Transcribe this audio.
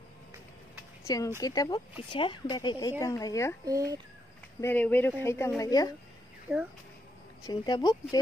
Chwng khe tabuk kisa berai lai tonglaio. Berai beru khai tonglaio. Chwng tabuk.